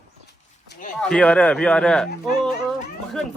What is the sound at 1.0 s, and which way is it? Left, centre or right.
Speech, centre.